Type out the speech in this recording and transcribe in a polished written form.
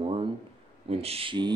When she